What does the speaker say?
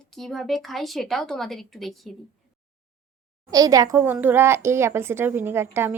কিভাবে খাই সেটাও তোমাদের একটু দেখিয়ে দিই। এই দেখো বন্ধুরা, এই অ্যাপেল সিডার ভিনিগারটা আমি